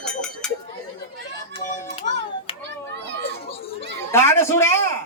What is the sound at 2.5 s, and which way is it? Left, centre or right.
Children playing, left.